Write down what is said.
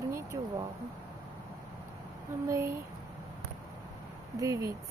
Зверніть увагу на неї. Дивіться.